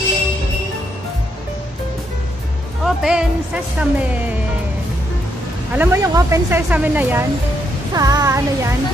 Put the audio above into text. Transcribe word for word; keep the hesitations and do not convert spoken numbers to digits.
Open Sesame. Alam mo yung Open Sesame na yan? Sa ano yan?